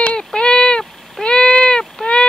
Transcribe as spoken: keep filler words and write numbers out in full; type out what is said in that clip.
Beep, beep, beep.